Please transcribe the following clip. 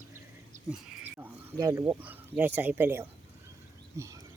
นี่ ยายลูก ยายใสไปแล้ว นี่